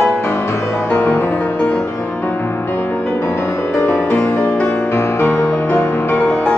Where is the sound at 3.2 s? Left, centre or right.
Left.